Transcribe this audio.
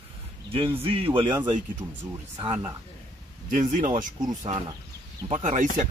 Gen Z walianza hii kitu mzuri sana. Gen Z nawashukuru sana. Mpaka rais.